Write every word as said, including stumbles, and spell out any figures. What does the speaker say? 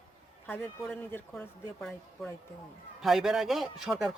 ফাইভের পরে নিজের খরচ দিয়ে পড়াই পড়াইতে হয়। ফাইভের আগে সরকার।